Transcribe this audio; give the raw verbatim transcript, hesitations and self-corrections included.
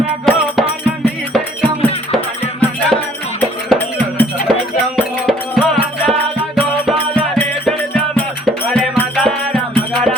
గోపాల నీ చరితము భలే మందార మకరంద రసభరితము. అందాల గోపాల నీ చరితము భలే మందార మకరంద.